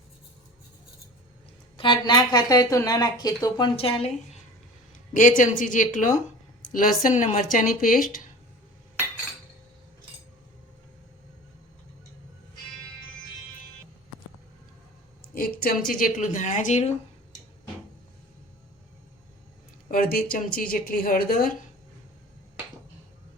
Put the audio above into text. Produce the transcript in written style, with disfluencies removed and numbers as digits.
ખાંડ ના ખાતા હોય તો ના નાખીએ તો પણ ચાલે. 2 ચમચી જેટલો લસણ અને મરચાંની પેસ્ટ. 1 ચમચી જેટલું ધાણા જીરું, અડધી ચમચી જેટલી હળદર.